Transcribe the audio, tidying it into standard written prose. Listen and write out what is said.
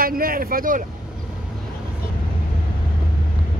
نعرف هذول.